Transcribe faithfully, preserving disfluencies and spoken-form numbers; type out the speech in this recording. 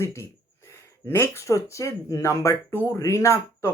Positive. Next হচ্ছে number two, ঋণাত্মক।